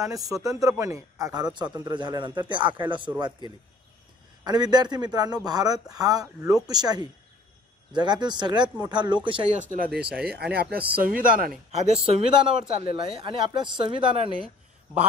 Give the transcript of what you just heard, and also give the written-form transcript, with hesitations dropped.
स्वतंत्रपणे भारत स्वातंत्र्य झाल्यानंतर ते आखायला सुरुवात केली. आणि विद्यार्थी मित्रांनो, भारत हा लोकशाही, जगातील सगळ्यात मोठा लोकशाही असलेला देश आहे आणि आपल्या संविधानाने, हा देश संविधानावर चाललेला आहे आणि आपल्या संविधानाने.